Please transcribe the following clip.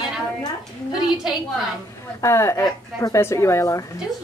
Who do you take from? Professor UALR. Do